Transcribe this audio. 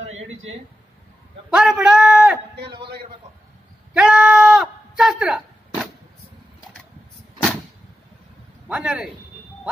ಪರಪಡೆ ಕೆಳ ಶಸ್ತ್ರ. ಮಾನ್ಯರೇ.